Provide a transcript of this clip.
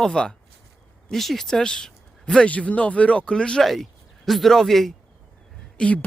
Nowa. Jeśli chcesz wejść w nowy rok lżej, zdrowiej i